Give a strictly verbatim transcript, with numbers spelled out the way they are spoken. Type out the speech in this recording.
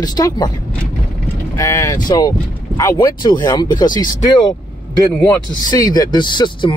The stock market. And so I went to him because he still didn't want to see that this system.